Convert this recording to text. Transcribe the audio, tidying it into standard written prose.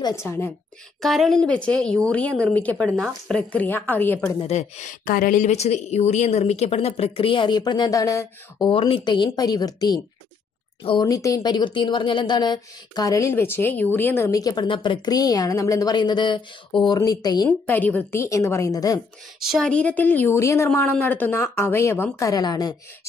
വെച്ചാണ്. കരളിൽ വെച്ച് യൂറിയ നിർമ്മിക്കപ്പെടുന്ന പ്രക്രിയ അറിയപ്പെടുന്നത്. കരളിൽ വെച്ച് യൂറിയ നിർമ്മിക്കപ്പെടുന്ന പ്രക്രിയ അറിയപ്പെടുന്നത് എന്താണ്? ഓർണിത്തൈൻ പരിവൃത്തി. ഓർണിത്തൈൻ പരിവൃത്തി എന്ന് പറഞ്ഞാൽ എന്താണ്? കരളിൽ വെച്ച് യൂറിയ നിർമ്മിക്കപ്പെടുന്ന പ്രക്രിയയാണ് നമ്മൾ എന്ത് പറയുന്നത്? ഓർണിത്തൈൻ പരിവൃത്തി എന്ന് പറയുന്നത്. ശരീരത്തിൽ യൂറിയ നിർമ്മാണം നടത്തുന്ന അവയവം കരളാണ്.